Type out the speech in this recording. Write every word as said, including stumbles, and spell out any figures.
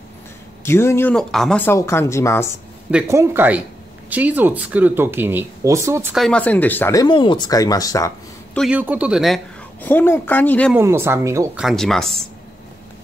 牛乳の甘さを感じます。で、今回チーズを作るときにお酢を使いませんでした。レモンを使いました。ということでね、ほのかにレモンの酸味を感じます。